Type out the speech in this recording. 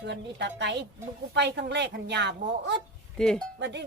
สวนอีตาไก่มึงกูไปครั้งแรกหันหญ้าบ่อึด ติ บัดนี้